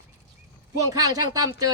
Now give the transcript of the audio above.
พ่วงข้างช่างตั้มเจอ